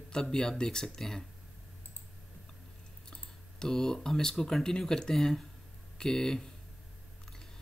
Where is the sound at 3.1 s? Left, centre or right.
Centre.